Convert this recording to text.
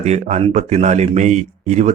54 May.